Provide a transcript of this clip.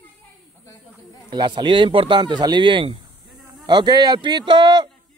La salida es importante, salí bien. Ok, al pito.